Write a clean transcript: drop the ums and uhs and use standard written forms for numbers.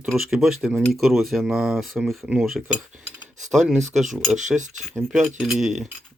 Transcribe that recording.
Трошки, бачите, на ній корозія на самих ножиках. Сталь не скажу. R6 М5 или.